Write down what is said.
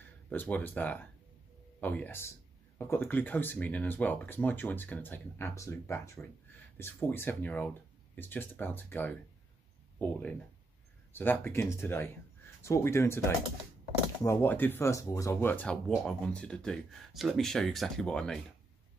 But as well as that, oh yes, I've got the glucosamine in as well because my joints are going to take an absolute battering. This 47-year-old is just about to go all in. So that begins today. So what are we doing today? Well, what I did first of all is I worked out what I wanted to do. So let me show you exactly what I mean.